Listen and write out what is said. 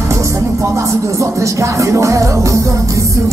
Hoje tenho um pedaço, dois ou três carros e não era o cão que.